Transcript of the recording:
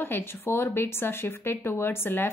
H. 4 bits are shifted towards left.